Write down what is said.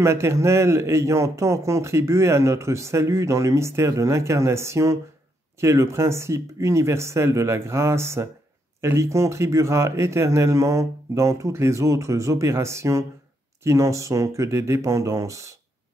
Maternelle ayant tant contribué à notre salut dans le mystère de l'incarnation, qui est le principe universel de la grâce, elle y contribuera éternellement dans toutes les autres opérations qui n'en sont que des dépendances.